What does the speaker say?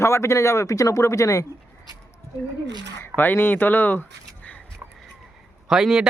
সবার পিছনে যাবে, পিছনে, পুরো পিছনে। হয়নি, তোলো। হয়নি এটা।